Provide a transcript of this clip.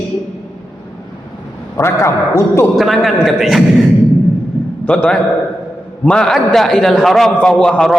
Rakam untuk kenangan katanya. Tuan-tuan, ma adda ilal haram fahuwa haram.